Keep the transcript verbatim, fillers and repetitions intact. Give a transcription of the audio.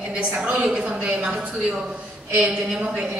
En desarrollo, que es donde más estudios eh, tenemos de,